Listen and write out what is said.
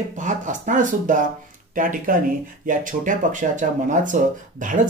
पाहत असताना सुद्धा त्या ठिकाणी या छोट्या पक्षाच्या मनाचं धाडस.